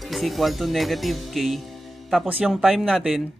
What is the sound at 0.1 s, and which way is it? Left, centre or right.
Speech, centre.